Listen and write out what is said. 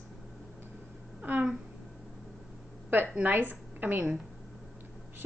But nice, I mean,